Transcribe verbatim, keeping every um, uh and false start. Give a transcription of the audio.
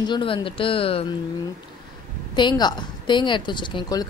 கொஞ்சோண்டு வந்துட்டு தேங்காய் தேங்காய் எடுத்து வச்சுருக்கேன். கொழுக்கட்டை.